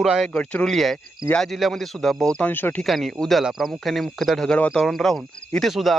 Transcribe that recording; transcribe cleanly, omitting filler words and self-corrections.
आहे, गडचिरोली आहे, या जिल्ह्यामध्ये सुद्धा बहुतांश ठिकाणी उद्याला प्रामुख्याने मुख्यतः ढगाळ वातावरण राहून इथे सुद्धा.